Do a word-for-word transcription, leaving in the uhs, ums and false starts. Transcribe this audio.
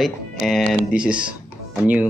And this is a new